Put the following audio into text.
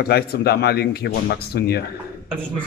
Vergleich zum damaligen K1 Max Turnier? Also ich muss